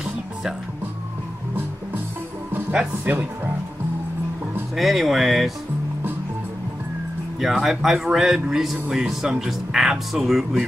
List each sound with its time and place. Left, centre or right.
0.0 s music: centre
2.7 s speech: centre
4.7 s speech: centre
7.3 s speech: centre